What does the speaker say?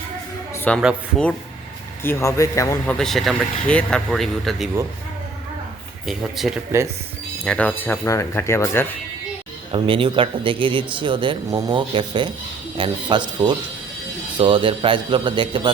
So আমরা food কি হবে, কেমন হবে সেটা আমরা খেয়ে তারপর রিভিউটা দিব। এই হচ্ছে এটা প্লেস, এটা হচ্ছে আপনার ঘাটিয়া বাজার। আমি মেনিউ কার্ডটা দেখিয়ে দিচ্ছি ওদের, momo cafe and fast food. So ওদের প্রাইসগুলো আপনারা দেখতে পাচ্ছেন।